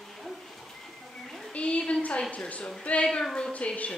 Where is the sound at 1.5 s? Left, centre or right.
Left.